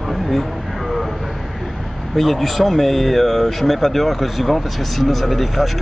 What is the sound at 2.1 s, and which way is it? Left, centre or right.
Speech, centre.